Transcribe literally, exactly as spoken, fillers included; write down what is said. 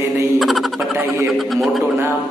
नहीं पटाइए मोटो नाम।